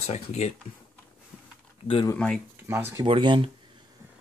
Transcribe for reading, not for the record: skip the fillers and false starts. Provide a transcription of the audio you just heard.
So I can get good with my mouse and keyboard again.